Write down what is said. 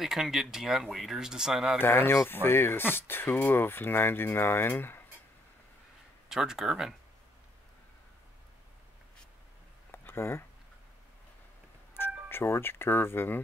They couldn't get Dion Waiters to sign autographs. Daniel Theis, 2 of 99. George Gervin. Okay. George Gervin.